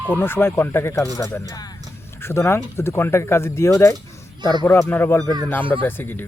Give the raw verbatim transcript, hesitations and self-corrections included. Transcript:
কোনো সময় কন্ট্যাক্টে কাজে যাবেন না। সুতরাং যদি কন্ট্যাক্টে কাজে দিয়েও দেয়, তারপরেও আপনারা বলবেন যে না, আমরা বেসিক।